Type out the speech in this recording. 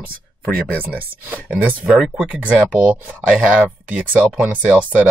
For your business. In this very quick example, I have the Excel point of sale set